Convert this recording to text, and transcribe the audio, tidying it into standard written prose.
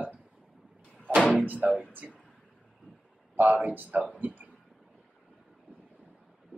R1 タウ1、R1 タウ2。